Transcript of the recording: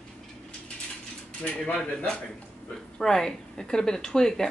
I mean, it might have been nothing, but... Right. It could have been a twig that